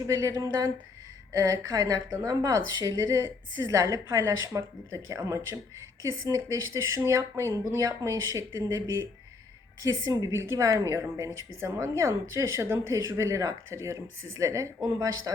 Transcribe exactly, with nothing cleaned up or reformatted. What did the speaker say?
Tecrübelerimden kaynaklanan bazı şeyleri sizlerle paylaşmak buradaki amacım. Kesinlikle işte şunu yapmayın, bunu yapmayın şeklinde bir kesin bir bilgi vermiyorum ben hiçbir zaman. Yalnızca yaşadığım tecrübeleri aktarıyorum sizlere. Onu baştan